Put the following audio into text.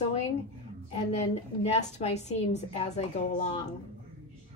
Sewing and then nest my seams as I go along.